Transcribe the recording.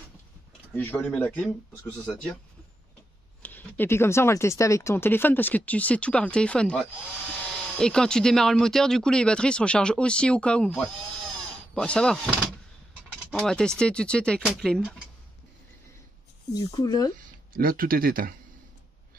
Et je vais allumer la clim, parce que ça tire. Et puis comme ça, on va le tester avec ton téléphone, parce que tu sais tout par le téléphone. Ouais. Et quand tu démarres le moteur, du coup, les batteries se rechargent aussi au cas où. Ouais. Bon, ça va. On va tester tout de suite avec la clim. Du coup, là... Là, tout est éteint.